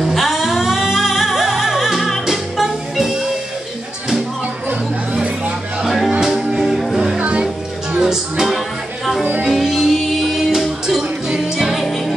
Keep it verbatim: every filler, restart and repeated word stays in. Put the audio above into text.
And if I'm feeling tomorrow just like I feel today.